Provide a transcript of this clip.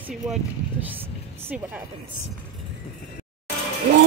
See what happens.